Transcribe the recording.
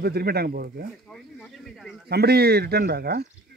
திரும்பிட்டாங்க போகிறதுக்கு. Somebody return back.